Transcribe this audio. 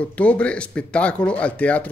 Ottobre, spettacolo al Teatro.